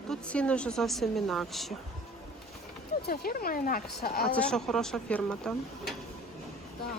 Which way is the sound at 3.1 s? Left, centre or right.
Left.